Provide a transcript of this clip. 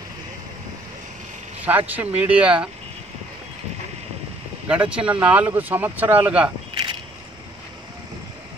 సాక్షి media గడిచిన 4 సంవత్సరాలుగా.